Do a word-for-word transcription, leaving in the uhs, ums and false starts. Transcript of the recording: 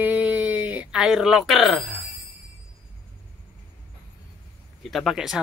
Air locker. Kita pakai satu.